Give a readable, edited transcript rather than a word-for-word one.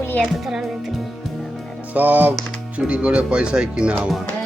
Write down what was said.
এত ধরনের তুলি। সব চুরি করে পয়সায় কিনা আমার।